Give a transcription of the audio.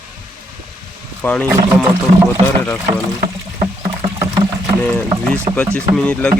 પાણીનું પ્રમાણ થોડુંક વધારે રાખવાનું ને 20-25 મિનિટ લગી.